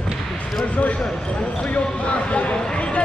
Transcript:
Position. For your pass.